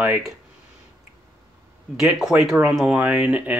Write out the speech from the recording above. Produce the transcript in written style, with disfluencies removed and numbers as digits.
Like, get Quaker on the line.